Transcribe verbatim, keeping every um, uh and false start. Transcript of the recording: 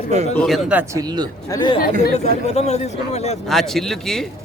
కింద చిల్లు, ఆ చిల్లుకి.